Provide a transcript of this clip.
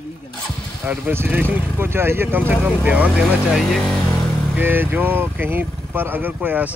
Administration को चाहिए कम से कम ध्यान देना चाहिए कि जो कहीं पर अगर कोई ऐसा।